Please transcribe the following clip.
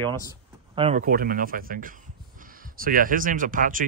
Be honest, I don't record him enough, I think. So yeah, his name's Apachii.